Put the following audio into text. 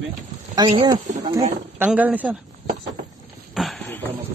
Ay, yan. Tanggal ni sir.